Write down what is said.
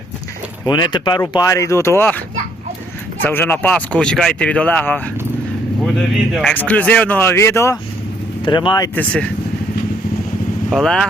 Вони тепер у парі йдуть. О! Це вже на Пасху, чекайте від Олега Буде відео. ексклюзивного відео. Тримайтеся. Олег.